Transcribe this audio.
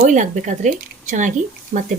Boil ಆಗಬೇಕಾದ್ರೆ ಚೆನ್ನಾಗಿ ಮತ್ತೆ.